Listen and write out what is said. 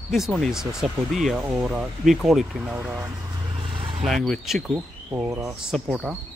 This one is a sapodilla, or we call it in our language chiku or sapota.